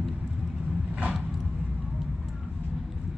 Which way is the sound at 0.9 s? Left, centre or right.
Right.